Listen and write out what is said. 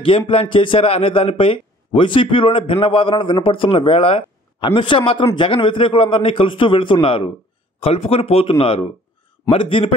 Game plan చేశారా అనే దానిపై వైసీపీలోనే భిన్న వాదనలు వినపడుతున్న వేళ అమిత్ షా మాత్రం జగన్ వ్యతిరేకులందరినీ కలుస్తూ వెళుతున్నారు, కలుపుకుని పోతున్నారు. మరి దీనిపై